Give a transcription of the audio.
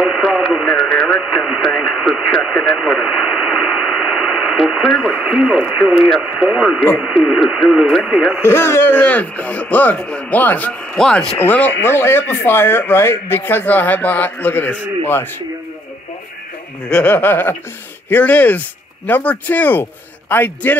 No problem there, Eric, and thanks for checking in with us. Well, clear with Kilo Juliet 4, Yankee Zulu India. There it is. Look, watch, watch. A little amplifier, right? Because I have my, look at this. Watch. Here it is. Number 2. I did